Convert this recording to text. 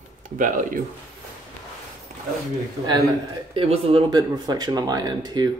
Value. That was really cool. And it was a little bit reflection on my end too.